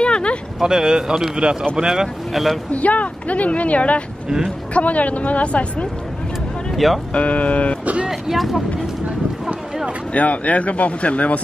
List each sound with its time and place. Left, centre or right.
0.0 s a sound: left
0.6 s a man's voice: centre
2.3 s speech: centre
2.7 s speech: left
6.7 s music: centre
7.2 s speech: left
7.8 s speech: right
8.1 s speech: centre
10.1 s speech: left